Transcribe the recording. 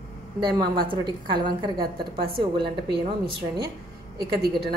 දැන් මම වතුර ටික කලවම් කරගත්තට පස්සේ ඔයගොල්ලන්ට පේනවා මිශ්‍රණය එක දිගට.